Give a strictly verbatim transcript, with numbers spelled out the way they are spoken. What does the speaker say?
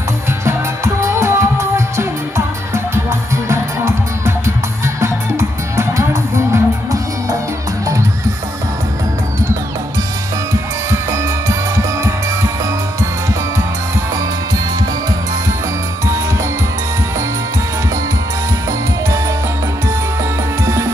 Jatuh cinta waktu pertama pandangan.